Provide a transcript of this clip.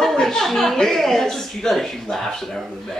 She is. That's what she does. She laughs it out of the bag.